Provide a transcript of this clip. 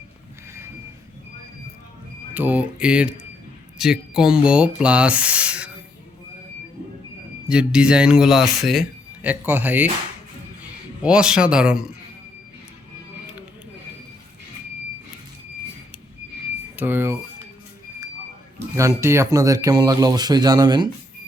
তো এর যে কম্বো প্লাস যে ডিজাইনগুলো আছে, এক কথায় অসাধারণ। তো গানটি আপনাদের কেমন লাগলো অবশ্যই জানাবেন।